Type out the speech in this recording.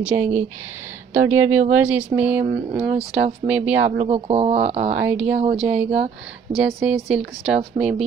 जाएंगे। तो dear viewers, इसमें स्टफ़ में भी आप लोगों को आइडिया हो जाएगा, जैसे सिल्क स्टफ़ में भी।